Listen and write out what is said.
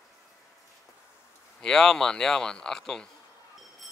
Ja, Mann, Achtung.